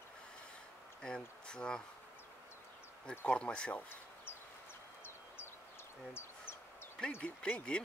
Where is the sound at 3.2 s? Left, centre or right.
Centre.